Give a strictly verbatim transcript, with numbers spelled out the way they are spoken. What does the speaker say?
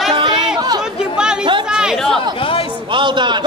Shoot the ball inside. Guys, well done.